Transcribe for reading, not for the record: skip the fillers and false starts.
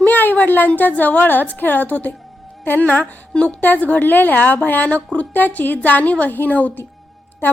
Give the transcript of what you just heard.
आईवडिलांच्या जवळच खेळत होते. त्यांना नुकत्याच घडलेल्या भयानक कृत्याची जाणीवही नव्हती.